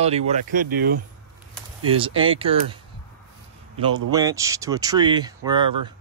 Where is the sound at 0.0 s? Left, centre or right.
Centre.